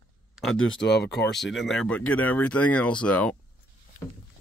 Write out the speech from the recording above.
I do still have a car seat in there, but get everything else out.